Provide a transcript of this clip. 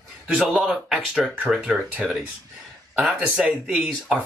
There's a lot of extracurricular activities. And I have to say these are